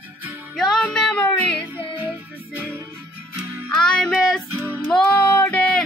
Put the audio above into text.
Your memory stays the same. I miss you more than